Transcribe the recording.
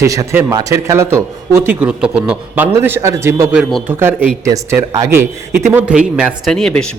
সেই সাথে মাঠের খেলা তো অতি গুরুত্বপূর্ণ। বাংলাদেশ আর জিম্বাবুয়ের মধ্যকার এই টেস্টের আগে ইতিমধ্যেই ম্যাচটা নিয়ে বেশ